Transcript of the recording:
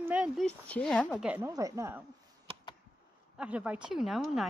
Made this chair, I'm not getting off it now. I have to buy two now, haven't I?